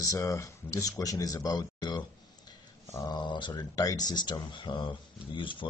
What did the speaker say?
This question is about certain tide system used for.